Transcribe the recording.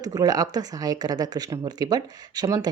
ಗುರುಗಳ ಆಪ್ತ ಸಹಾಯಕರಾದ ಕೃಷ್ಣಮೂರ್ತಿ ಭಟ್, ಶಮಂತ.